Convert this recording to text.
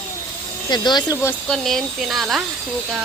దోశలు పోసుకొని నేను తినాలా ఇంకా.